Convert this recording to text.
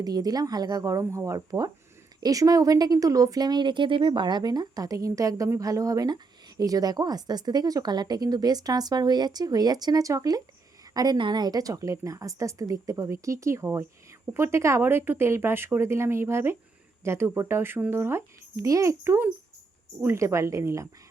দিয়ে দিলাম হালকা গরম হওয়ার পর। এই সময় ওভেনটা কিন্তু লো ফ্লেমেই রেখে দেবে, বাড়াবে না, তাতে কিন্তু একদমই ভালো হবে না। এই যে দেখো আস্তে আস্তে দেখেছো কালারটা কিন্তু বেশ ট্রান্সফার হয়ে যাচ্ছে, হয়ে যাচ্ছে না চকলেট? আরে না না, এটা চকলেট না, আস্তে আস্তে দেখতে পাবে কি কি হয়। উপর থেকে আবারও একটু তেল ব্রাশ করে দিলাম এইভাবে, যাতে উপরটাও সুন্দর হয়। দিয়ে একটু উল্টে পাল্টে নিলাম।